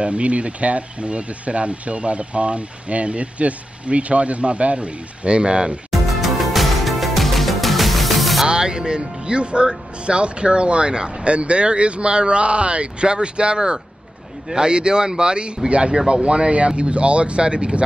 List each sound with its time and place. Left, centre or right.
0.0 s speech: right
5.9 s music: centre
8.5 s speech: right